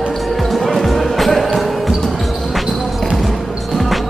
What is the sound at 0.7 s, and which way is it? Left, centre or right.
Music, centre.